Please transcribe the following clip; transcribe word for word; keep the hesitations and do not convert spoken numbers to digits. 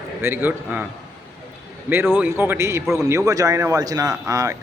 Very good. మీరు ఇంకొకటి, ఇప్పుడు న్యూగా జాయిన్ అవ్వాల్సిన.